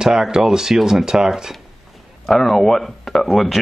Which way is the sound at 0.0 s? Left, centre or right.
Centre.